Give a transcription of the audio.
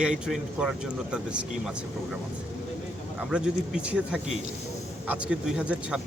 AI train করার জন্য তাদের স্কিম আছে, প্রোগ্রাম আছে। আমরা যদি পিছিয়ে থাকি, আজকে 2026।